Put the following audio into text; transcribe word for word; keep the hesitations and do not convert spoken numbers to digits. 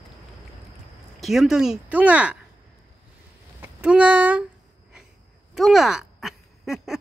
귀염둥이 뚱아, 뚱아, 뚱아.